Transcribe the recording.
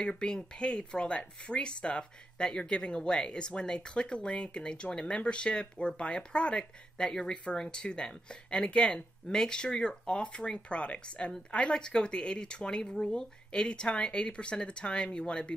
You're being paid for all that free stuff that you're giving away, is when they click a link and they join a membership or buy a product that you're referring to them. And again, make sure you're offering products. And I like to go with the 80-20 rule. 80% of the time you want to be